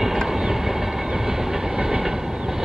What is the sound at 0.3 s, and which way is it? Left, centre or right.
Train, centre.